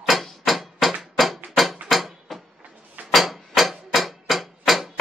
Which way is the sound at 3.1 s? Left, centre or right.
Centre.